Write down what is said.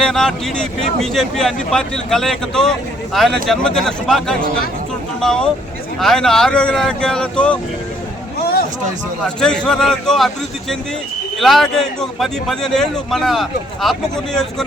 TDP, BJP అన్ని పార్టీల కలయికతో ఆయన జన్మదిన శుభాకాంక్షలు కల్పిస్తుంటున్నాము. ఆయన ఆరోగ్యాలతో, అష్టైశ్వర్యాలతో అభివృద్ధి చెంది ఇలాగే ఇంకొక 10-15 ఏళ్ళు మన ఆత్మకూరు నియోజకవర్గ.